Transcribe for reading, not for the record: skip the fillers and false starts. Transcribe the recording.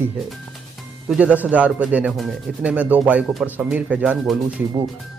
है, तुझे 10,000 रुपये देने होंगे। इतने में दो बाइकों पर समीर, फैजान, गोलू, शिबू।